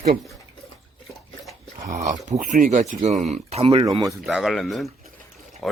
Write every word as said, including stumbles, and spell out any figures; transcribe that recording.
지금 아, 복순이가 지금 담을 넘어서 나가려면.